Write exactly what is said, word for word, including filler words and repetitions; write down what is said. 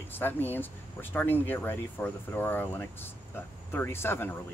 That means we're starting to get ready for the Fedora Linux uh, thirty-seven release.